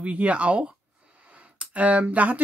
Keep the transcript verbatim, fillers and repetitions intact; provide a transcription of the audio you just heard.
Wie hier auch. Ähm, da hatte